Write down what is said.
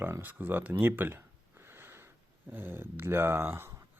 Правильно сказати, ніпель для